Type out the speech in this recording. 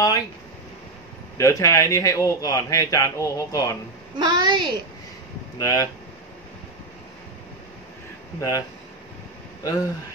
อย เดี๋ยวแชร์นี่ให้โอ้ก่อนให้อาจารย์โอ้เขาก่อน ไม่ นะ นะ เออ